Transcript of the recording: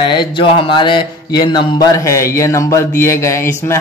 है जो हमारे ये नंबर है, ये नंबर दिए गए हैं, इसमें।